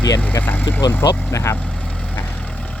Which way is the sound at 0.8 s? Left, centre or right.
Left.